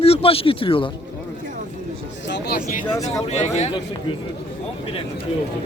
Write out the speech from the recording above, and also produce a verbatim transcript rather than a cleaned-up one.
Büyükbaş getiriyorlar. Sabah yedide oraya gel. on bire kadar.